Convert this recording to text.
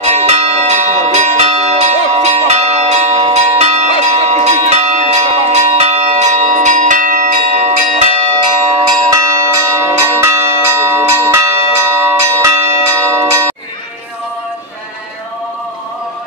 (no speech)